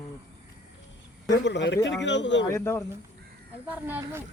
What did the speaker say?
എന്താ പറഞ്ഞത്? അത് പറഞ്ഞായിരുന്നു.